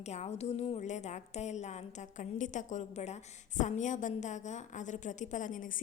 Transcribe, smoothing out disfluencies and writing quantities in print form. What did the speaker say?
ಯಾವುದೂ ಒಳ್ಳೇದಾಗ್ತಾ ಇಲ್ಲ ಅಂತ ಖಂಡಿತ ಕೊರಗಬೇಡ. ಸಮಯ ಬಂದಾಗ ಅದರ ಪ್ರತಿಫಲ ನಿನಗೆ.